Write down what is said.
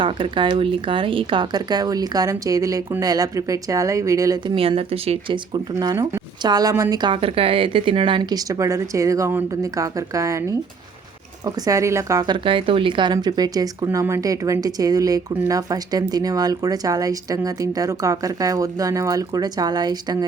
కాకరకాయ ఉల్లికారం. ఈ కాకరకాయ ఉల్లికారం చేదు లేకుండా ఎలా ప్రిపేర్ చేయాలో ఈ వీడియోలో అయితే మీ అందరితో షేర్ చేసుకుంటున్నాను. చాలామంది కాకరకాయ అయితే తినడానికి ఇష్టపడరు, చేదుగా ఉంటుంది కాకరకాయ అని. ఒకసారి ఇలా కాకరకాయతో ఉల్లికారం ప్రిపేర్ చేసుకున్నామంటే ఎటువంటి చేదు లేకుండా ఫస్ట్ టైం తినే వాళ్ళు కూడా చాలా ఇష్టంగా తింటారు. కాకరకాయ వద్దు అనే వాళ్ళు కూడా చాలా ఇష్టంగా.